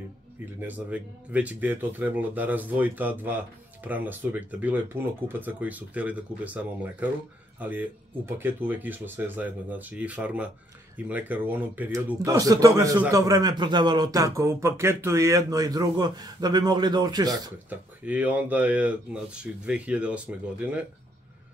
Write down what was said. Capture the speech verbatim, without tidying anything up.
ili ne znam već gde je to trebalo da razdvoji ta dva pravna subjekta. Bilo je puno kupaca koji su hteli da kupe samo mlekaru, ali je u paketu uvek išlo sve zajedno, znači i farma i mlekar u onom periodu. Dosta toga se u to vreme prodavalo tako, u paketu i jedno i drugo, da bi mogli da očiste. Tako je, tako. I onda je, znači, dve hiljade osme. godine.